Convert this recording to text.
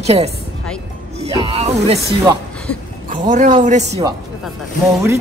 OK です。はい。いやー、嬉しいわ。これは嬉しいわ。よかったです。もう売り。